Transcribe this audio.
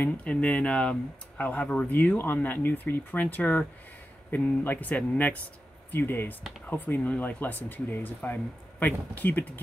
And then I'll have a review on that new 3D printer in, like I said, next few days. Hopefully in like less than 2 days if I keep it together.